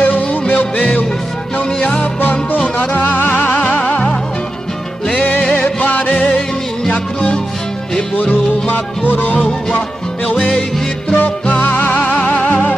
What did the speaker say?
O meu Deus não me abandonará. Levarei minha cruz e por uma coroa eu hei de trocar.